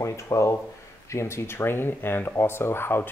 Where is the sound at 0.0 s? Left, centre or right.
Left.